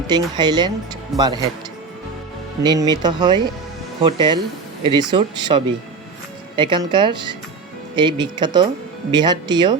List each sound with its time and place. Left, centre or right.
0.1 s speech: centre
2.6 s speech: centre